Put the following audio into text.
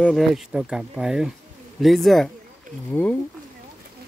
Tsis tau kam pais. Lizard.